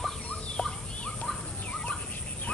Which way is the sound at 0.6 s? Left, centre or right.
Left.